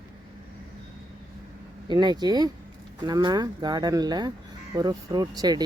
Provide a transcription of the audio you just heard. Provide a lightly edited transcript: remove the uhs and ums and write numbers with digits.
இன்றைக்கி நம்ம கார்டனில் ஒரு ஃப்ரூட் செடி.